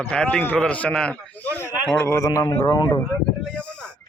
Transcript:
Batting ಪ್ರದರ್ಶನ ನೋಡ್ಬೋದು ನಮ್ಮ ಗ್ರೌಂಡು.